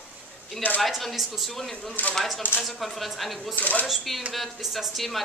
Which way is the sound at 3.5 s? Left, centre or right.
Left.